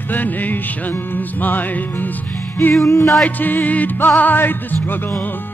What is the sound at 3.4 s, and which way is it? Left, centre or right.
Music, left.